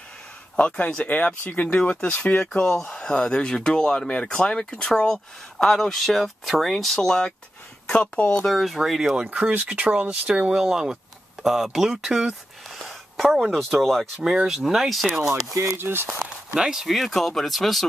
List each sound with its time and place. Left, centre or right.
0.6 s speech: left
2.1 s speech: left
2.4 s speech: centre
7.8 s a sound: left
8.5 s speech: centre
9.5 s speech: right
13.2 s speech: centre
14.2 s speech: centre
15.8 s speech: right
16.5 s speech: centre